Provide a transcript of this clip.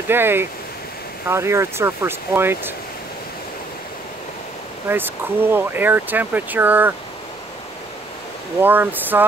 Day out here at Surfer's Point. Nice cool air temperature, warm sun.